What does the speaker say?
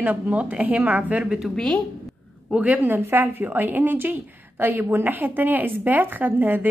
ب not اهي مع verb to be وجبنا الفعل في ing. طيب والناحية التانية إثبات، خدنا.